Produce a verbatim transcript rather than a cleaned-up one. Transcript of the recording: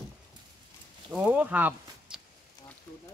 โอ้หับ